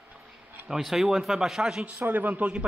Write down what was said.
Então isso aí o Ant vai baixar, a gente só levantou aqui para